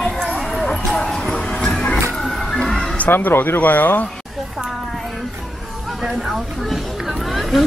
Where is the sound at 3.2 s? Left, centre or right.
Left.